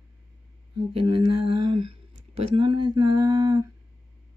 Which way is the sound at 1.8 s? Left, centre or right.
Right.